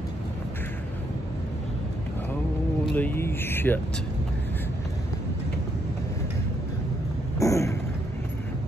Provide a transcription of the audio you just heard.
Holy shit.